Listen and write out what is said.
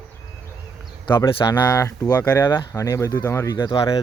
તો આપણે સાના ટુવા કર્યા હતા અને એ બધું તમારે વિગતવાર.